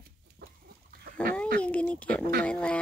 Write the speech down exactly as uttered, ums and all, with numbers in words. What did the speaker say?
Are you gonna get in my lap?